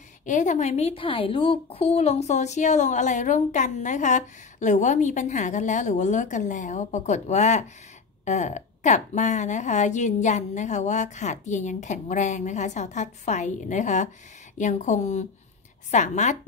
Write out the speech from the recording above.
เอ๊ะทำไมไม่ถ่ายรูปคู่ลงโซเชียลลงอะไรร่วมกันนะคะ หรือว่ามีปัญหากันแล้วหรือว่าเลิกกันแล้ว ปรากฏว่า กลับมานะคะ ยืนยันนะคะว่าขาเตียงยังแข็งแรงนะคะ ชาวธาตุไฟนะคะ ยังคง สามารถ